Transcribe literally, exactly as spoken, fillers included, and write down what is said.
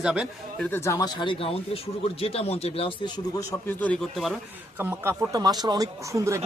যাবেন। এটাতে জামা, শাড়ি, গাউন থেকে শুরু করে যেটা মন চায়, ব্লাউজ থেকে শুরু করে সব কিছু তৈরি করতে পারবেন। কাম- কাপড়টা মার্শাল অনেক সুন্দর।